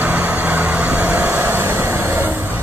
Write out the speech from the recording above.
(no speech)